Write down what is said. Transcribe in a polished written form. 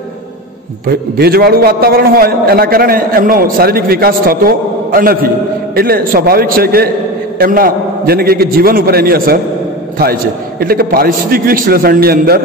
ભેજવાળું વાતાવરણ હોય એના કારણે એમનો શારીરિક વિકાસ થતો નથી, એટલે સ્વાભાવિક છે કે એમના જેને કહીએ કે જીવન ઉપર એની અસર થાય છે. એટલે કે પારિસ્થિતિક વિશ્લેષણની અંદર.